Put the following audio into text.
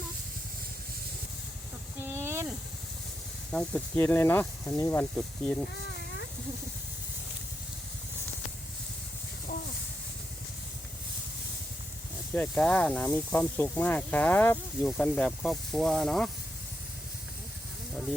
ตรุษจีน น้องตรุษจีนเลยเนาะวันนี้วันตรุษจีน ช่วยกันนะมีความสุขมากครับ อยู่กันแบบครอบครัวเนาะ สวัสดี